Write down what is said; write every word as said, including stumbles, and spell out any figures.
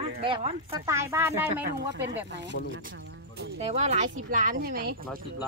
แบบสไตล์บ้านได้ไหมลุงว่าเป็นแบบไหน แต่ว่าหลายสิบล้านใช่ไหม ร้อยสิบ